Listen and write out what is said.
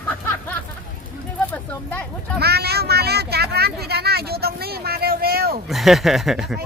นึกว่าผสมได้ มาแล้วมาแล้วจากร้านพี่ดาน่าอยู่ตรงนี้มาเร็วๆ